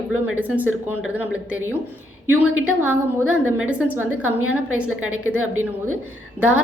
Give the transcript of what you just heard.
எவ்வளோ மெடிசன்ஸ் இருக்கும்ன்றது நம்மளுக்கு தெரியும். இவங்கக்கிட்ட வாங்கும் போது அந்த மெடிசன்ஸ் வந்து கம்மியான ப்ரைஸில் கிடைக்குது அப்படின்னும் போது.